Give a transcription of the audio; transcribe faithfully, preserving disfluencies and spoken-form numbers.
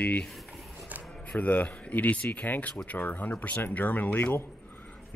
For the E D C Kanks, which are one hundred percent German legal.